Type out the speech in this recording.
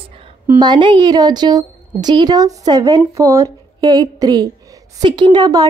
మన ఈరోజు 07483 సికింద్రాబాద్.